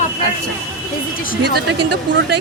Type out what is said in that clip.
আচ্ছা, ভেতরটা কিন্তু পুরোটাই।